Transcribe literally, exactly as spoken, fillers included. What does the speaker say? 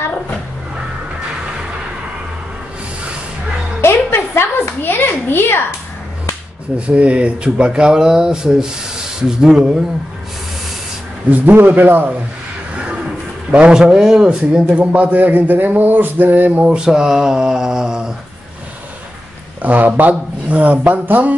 Empezamos bien el día. Sí, sí, chupacabras es, es duro, ¿eh? Es duro de pelar. Vamos a ver el siguiente combate, a quién tenemos. Tenemos a... A, Bat, a Bantam.